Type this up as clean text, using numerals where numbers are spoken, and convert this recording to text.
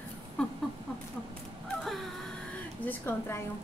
Descontrair um